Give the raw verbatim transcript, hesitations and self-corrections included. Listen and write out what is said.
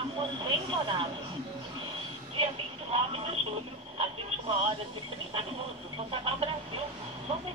Bem-humorado. Dia vinte e nove de julho, às vinte e uma horas e trinta minutos, no Canal Brasil,